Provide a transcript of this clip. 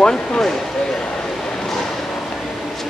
1-3.